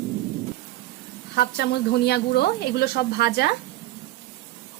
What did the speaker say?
Half চামচ ধনিয়া গুঁড়ো, এগুলো সব ভাজা।